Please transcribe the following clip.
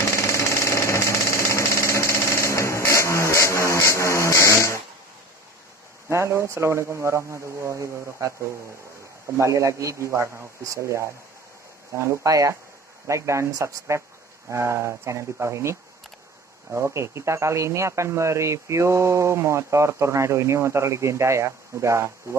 Halo, assalamualaikum warahmatullahi wabarakatuh. Kembali lagi di Warna Official ya. Jangan lupa ya, like dan subscribe channel di bawah ini. Oke, kita kali ini akan mereview motor Tornado ini, motor legenda ya. Udah tua.